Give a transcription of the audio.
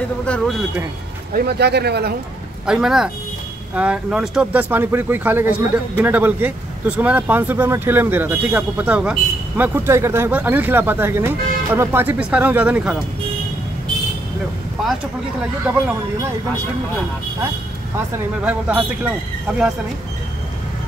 तो बोलता है रोज लेते हैं। अभी मैं क्या करने वाला हूँ, अभी मैं ना नॉन स्टॉप 10 पानीपुरी कोई खा लेगा इसमें बिना डबल के, तो उसको मैं ना 500 रुपये में ठेले में दे रहा था, ठीक है, आपको पता होगा। मैं खुद ट्राई करता हूँ एक बार, अनिल खिला पाता है कि नहीं, और मैं 5 ही पीस खा रहा हूँ, ज़्यादा नहीं खा रहा हूँ। लो 5 तो फुल्की खिलाइए, डबल ना होनी ना, एकदम स्पीड में खिलाइए। हाथ से नहीं, मेरे भाई बोलता हाथ से खिलाऊँ, अभी हाथ से नहीं।